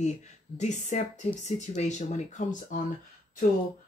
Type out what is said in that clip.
Deceptive situation when it comes on to